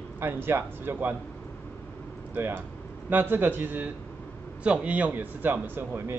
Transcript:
按一下是不是就关？对啊，那这个其实这种应用也是在我们生活里面。